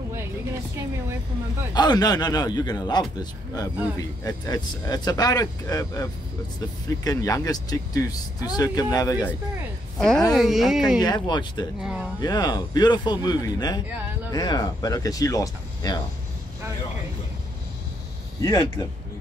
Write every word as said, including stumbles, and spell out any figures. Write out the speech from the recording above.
Way. You're gonna scare me away from my boat. Oh no no no! You're gonna love this uh, movie. It, it's it's about a, uh, uh, it's the freaking youngest chick to to Oh, circumnavigate. Yeah, Free Spirits. Oh, yeah. Okay, you have watched it. Yeah. Yeah, beautiful movie, né? Yeah, I love Yeah, but okay, she lost. Yeah. It. Okay. Hier inklim.